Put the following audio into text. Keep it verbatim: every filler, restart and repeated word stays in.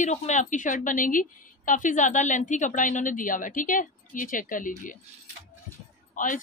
रुख में आपकी शर्ट बनेगी। काफ़ी ज़्यादा लेंथी कपड़ा इन्होंने दिया हुआ है, ठीक है। ये चेक कर लीजिए। और।